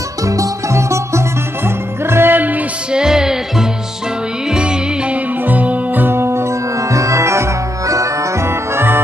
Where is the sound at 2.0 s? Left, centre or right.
Right.